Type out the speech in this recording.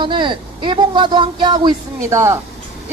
일본과도 함께하고 있습니다.